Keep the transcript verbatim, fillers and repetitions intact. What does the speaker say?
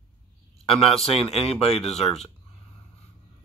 I'm not saying anybody deserves it.